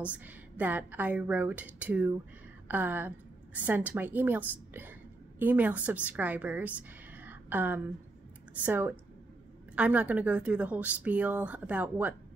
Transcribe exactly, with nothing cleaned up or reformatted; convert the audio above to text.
That I wrote to uh, send to my email email subscribers. Um, so I'm not gonna go through the whole spiel about what